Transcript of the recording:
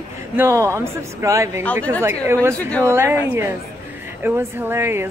No, I'm subscribing because like it was hilarious. It was hilarious.